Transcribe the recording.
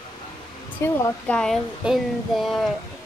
Two guys in their.